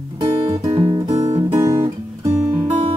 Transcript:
(no speech)